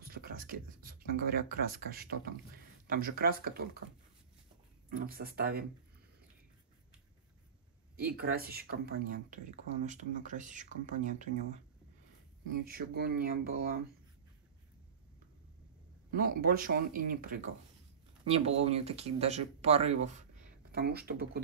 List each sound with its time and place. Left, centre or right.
0.0 s speech: right
4.8 s speech: right
8.0 s speech: right
12.6 s speech: right
16.1 s speech: right